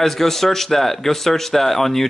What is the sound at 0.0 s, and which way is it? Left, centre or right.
Speech, centre.